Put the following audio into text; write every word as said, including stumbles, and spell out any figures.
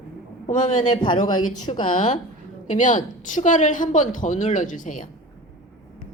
홈화면에 바로가기 추가. 그러면 추가를 한 번 더 눌러주세요.